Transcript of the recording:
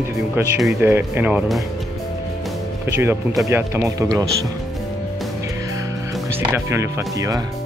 Di un cacciavite enorme, cacciavite a punta piatta molto grosso. Questi graffi non li ho fatti io, eh.